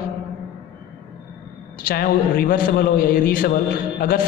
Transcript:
चाहे वो रिवर्सिबल हो या इरिवर्सिबल, अगर।